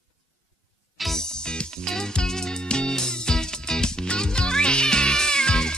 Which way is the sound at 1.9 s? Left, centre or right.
Centre.